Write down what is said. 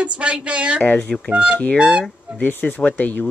It's right there. As you can hear, this is what they use.